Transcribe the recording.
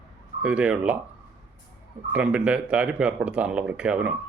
എതിരെയുള്ള ട്രംപിന്റെ താരിഫ് ഏർപ്പെടുത്താനുള്ള പ്രഖ്യാപനം.